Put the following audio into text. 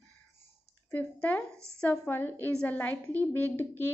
Fifth है souffle is a lightly baked cake.